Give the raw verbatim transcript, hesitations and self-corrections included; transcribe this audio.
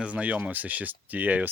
Не знайомився ще з тією.